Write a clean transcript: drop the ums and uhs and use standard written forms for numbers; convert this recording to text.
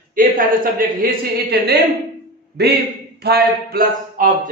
If has a subject he, she, it and name, V5 plus object.